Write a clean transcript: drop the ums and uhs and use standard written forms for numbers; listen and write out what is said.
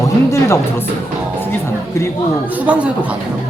힘들다고 들었어요. 수기사는. 그리고 수방사도 가나요?